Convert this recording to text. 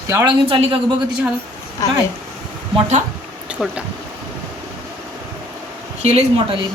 ती आवळा घेऊन चालली का गं? बघ तिच्या हातात काय मोठा. छोटा. हे लयच मोठा.